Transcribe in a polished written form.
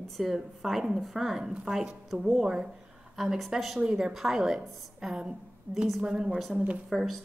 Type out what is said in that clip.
To fight in the front and fight the war, especially their pilots. These women were some of the first.